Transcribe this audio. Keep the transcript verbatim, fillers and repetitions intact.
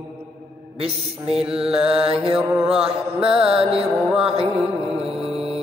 بسم الله الرحمن الرحيم.